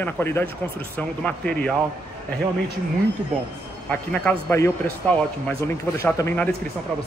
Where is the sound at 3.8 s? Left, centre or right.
Centre.